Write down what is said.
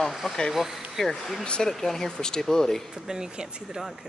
Oh, okay, well, here, you can set it down here for stability. But then you can't see the dog.